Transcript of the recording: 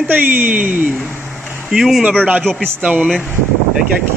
61, na verdade, o pistão, né? É que aqui.